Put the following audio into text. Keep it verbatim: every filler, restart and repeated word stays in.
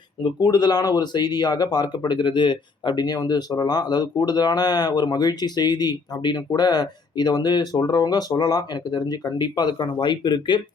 உங்கள் கூடுதலான ஒரு செய்தியாக பார்க்கப்படுகிறது அப்படின்னே வந்து சொல்லலாம். அதாவது கூடுதலான ஒரு மகிழ்ச்சி செய்தி அப்படின்னு கூட இதை வந்து சொல்கிறவங்க சொல்லலாம். எனக்கு தெரிஞ்சு கண்டிப்பாக அதுக்கான வாய்ப்பு இருக்குது.